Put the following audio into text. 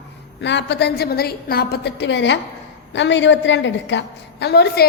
45 മുതൽ 48 വരെ നമ്മൾ 22 എടുക്കാം. നമ്മളൊരു.